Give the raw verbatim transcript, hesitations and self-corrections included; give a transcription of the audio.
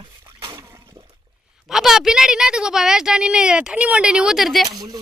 பாப்பா பின்னாடி என்னத்துக்கு பாப்பா வேஸ்டா நின்று தண்ணி மண்டை நீ ஊத்துறது?